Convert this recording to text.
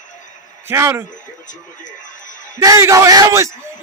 Counter. There you go, Edwards.